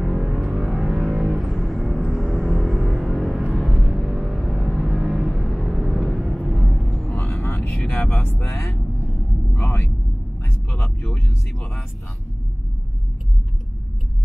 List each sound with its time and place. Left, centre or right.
0.1 s scary music: centre
0.5 s music: centre
1.4 s music: centre
6.5 s vehicle: centre
6.8 s vehicle: centre
7.2 s vehicle: left
7.4 s vehicle: left
7.8 s vehicle: left
9.6 s a sound: left